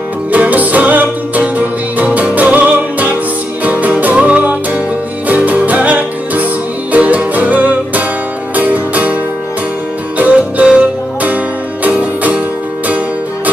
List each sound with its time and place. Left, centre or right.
0.3 s music: right
10.1 s music: right
12.0 s music: right